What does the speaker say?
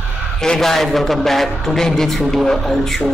Hey guys, welcome back. Today in this video I'll show